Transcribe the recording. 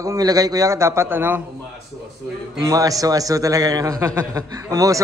Kung milagay, kuya, dapat ano? Umaaso-aso yung Umaaso-aso talaga, no? Umuso.